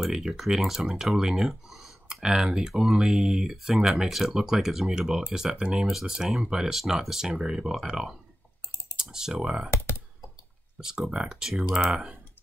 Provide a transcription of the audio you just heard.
You're creating something totally new, and the only thing that makes it look like it's immutable is that the name is the same, but it's not the same variable at all. So let's go back to